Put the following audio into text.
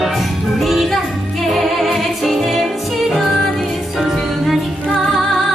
우리가 함께 지내온 시간은 소중하니까.